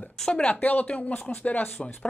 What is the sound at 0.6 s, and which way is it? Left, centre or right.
A woman's voice, left.